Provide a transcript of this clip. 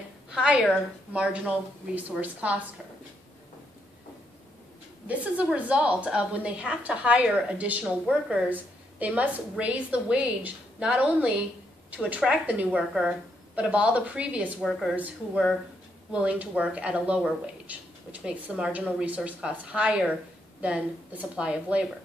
Higher marginal resource cost curve. This is a result of when they have to hire additional workers, they must raise the wage not only to attract the new worker, but of all the previous workers who were willing to work at a lower wage, which makes the marginal resource cost higher than the supply of labor.